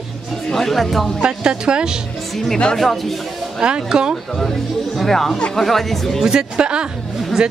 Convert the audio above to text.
Moi, je l'attends. Pas de tatouage? Si, mais pas aujourd'hui. Ah, quand? On verra. Quand j'aurai des sous. Vous êtes pas... Ah, vous êtes